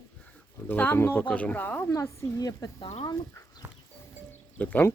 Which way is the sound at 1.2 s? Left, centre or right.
Centre.